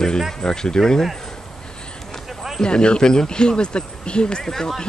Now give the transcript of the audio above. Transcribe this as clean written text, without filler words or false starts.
Did he actually do anything? No, in your opinion? He was the.